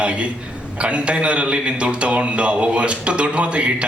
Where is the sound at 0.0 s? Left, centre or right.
Right.